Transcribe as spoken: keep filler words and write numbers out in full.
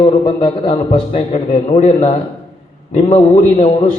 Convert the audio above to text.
ಅವರು ಬಂದಾಗ ನಾನು ಪ್ರಶ್ನೆ ಕೇಳಿದೆ, ನೋಡಿ ಅಣ್ಣ, ನಿಮ್ಮ ಊರಿನವರು.